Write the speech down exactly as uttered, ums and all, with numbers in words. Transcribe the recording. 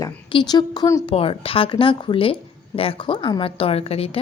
কিছুক্ষণ পর ঢাকনা খুলে দেখো আমার তরকারিটা।